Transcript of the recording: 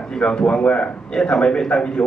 ที่เขาท้วงว่าเอ๊ะทำไมไม่ตั้งวิทยุ